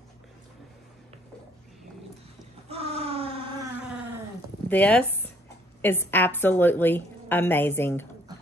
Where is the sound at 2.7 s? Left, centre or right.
Centre.